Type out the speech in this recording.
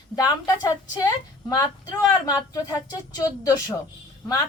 দামটা থাকছে মাত্র আর মাত্র থাকছে 1400।